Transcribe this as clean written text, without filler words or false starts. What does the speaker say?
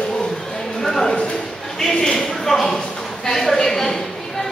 No. TT, full form.